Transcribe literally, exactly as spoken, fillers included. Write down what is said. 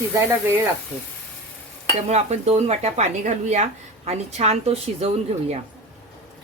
शिजायला वेळ लागतो, त्यामुळे आपण दोन वाट्या पाणी घालूया आणि छान तो शिजवून घेऊया.